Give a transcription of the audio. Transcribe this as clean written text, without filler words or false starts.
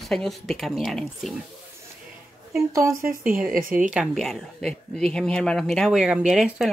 Años de caminar encima. Entonces decidí cambiarlo. Les dije a mis hermanos, mira, voy a cambiar esto.